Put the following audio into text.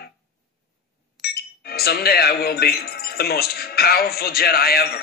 Someday I will be the most powerful Jedi ever.